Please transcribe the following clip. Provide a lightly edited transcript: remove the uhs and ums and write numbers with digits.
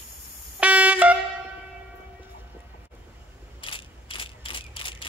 (no speech)